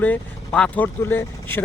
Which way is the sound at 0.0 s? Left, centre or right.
Centre.